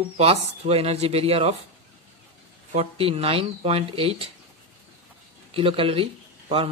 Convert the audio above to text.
Pass through energy barrier of 49.8 kilocalorie per.